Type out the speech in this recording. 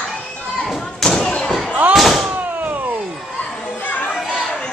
Oh!